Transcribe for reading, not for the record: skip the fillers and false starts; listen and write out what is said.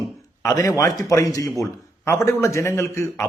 അതിനെ വാഴ്ത്തിപ്പറയുകയും ചെയ്യുമ്പോൾ അവിടെയുള്ള ജനങ്ങൾക്ക്.